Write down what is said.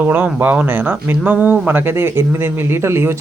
కూడా బాగున్నాయన్న. మినిమము మనకైతే 8-8 లీటర్లు ఇవ్వచ్చు.